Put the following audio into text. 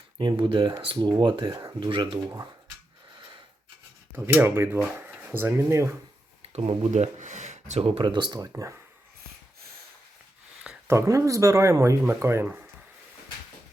Він буде слугувати дуже довго. Так, я обидва замінив, тому буде цього предостатньо. Так, ну збираємо і вмикаємо.